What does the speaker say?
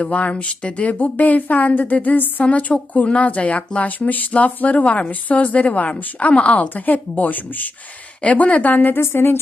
Varmış dedi. Bu beyefendi dedi sana çok kurnazca yaklaşmış, lafları varmış, sözleri varmış ama altı hep boşmuş. Bu nedenle de senin